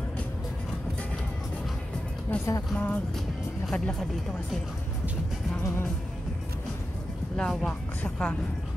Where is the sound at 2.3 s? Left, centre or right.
Centre.